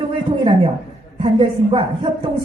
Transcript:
을 통일하며 단결심과 협동.